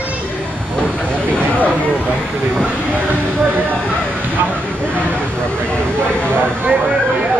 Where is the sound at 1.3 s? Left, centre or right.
Left.